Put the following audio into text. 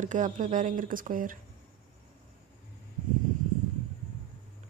இருக்குது. அப்புறம் வேறு எங்கே இருக்குது ஸ்கொயர்?